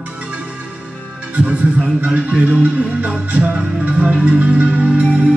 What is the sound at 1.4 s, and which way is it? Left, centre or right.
Music, right.